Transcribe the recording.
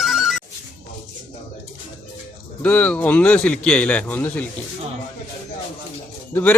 ഇത് ഒന്ന് സിൽക്കി ആയില്ലേ? ഒന്ന് സിൽക്കി. ഇത് ഇവര്.